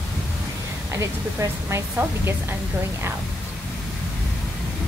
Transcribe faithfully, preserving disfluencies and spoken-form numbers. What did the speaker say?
I need to prepare myself because I'm going out.